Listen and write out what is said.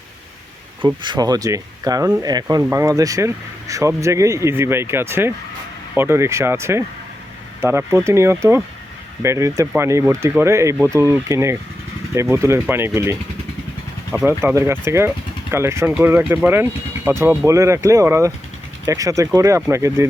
খুব সহজে। কারণ এখন বাংলাদেশের সব জায়গায় ইজি বাইক আছে, অটোরিকশা আছে। তারা প্রতিনিয়ত ব্যাটারিতে পানি ভর্তি করে এই বোতল কিনে, এই বোতলের পানিগুলি আপনারা তাদের কাছ থেকে কালেকশন করে রাখতে পারেন, অথবা বলে রাখলে ওরা একসাথে করে আপনাকে দিয়ে।